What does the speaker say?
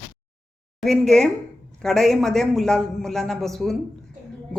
नवीन game, कढईमध्ये मुलांना बसवून.